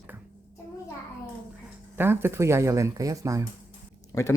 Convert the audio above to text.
Це моя ялинка. Так, це твоя ялинка, я знаю. Ой, там.